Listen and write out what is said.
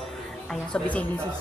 Ayan, so busy-busy.